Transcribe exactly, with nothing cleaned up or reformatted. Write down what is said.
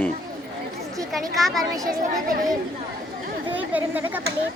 ஸ்ரீ கன்னிகா பரமேஸ்வரி உதவி பெரிய உதவி பெறும் தொடக்கப்பள்ளி.